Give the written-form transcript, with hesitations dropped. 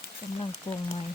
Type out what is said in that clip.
กำลังโป่งใหม่